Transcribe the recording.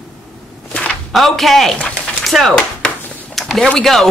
Okay, so there we go.